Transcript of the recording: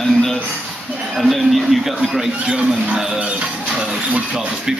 And then you get the great German woodcarvers, people.